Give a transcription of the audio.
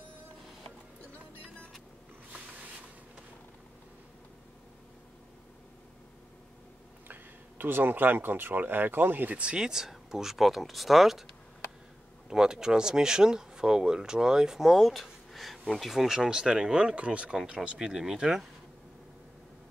Two-zone climate control, aircon, heated seats, push button to start, automatic transmission, four-wheel drive mode, multifunction steering wheel, cruise control, speed limiter.